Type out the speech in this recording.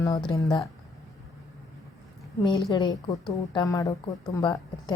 ಅನ್ನೋದ್ರಿಂದ ಮೇಲ್ಗಡೆ ಕೂತು ಊಟ ಮಾಡೋಕ್ಕೂ ತುಂಬ.